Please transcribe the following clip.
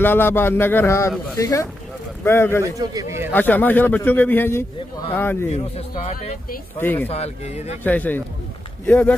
लालाबाद नगर हाट, ठीक है बिल्कुल जी। अच्छा माशाल्लाह बच्चों के भी हैं जी। हाँ जी ठीक है, सही सही। ये।